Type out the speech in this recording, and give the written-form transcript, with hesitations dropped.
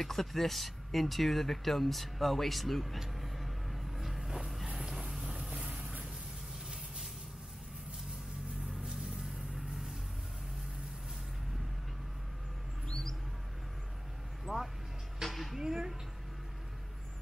Clip this into the victim's waist loop. Lock the beaner.